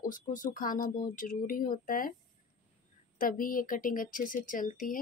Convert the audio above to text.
उसको सुखाना बहुत ज़रूरी होता है, तभी ये कटिंग अच्छे से चलती है।